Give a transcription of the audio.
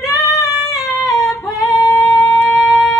Bwe.